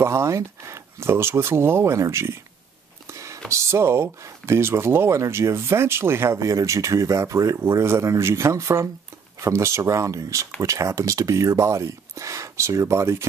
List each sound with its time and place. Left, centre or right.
0.0 s speech: right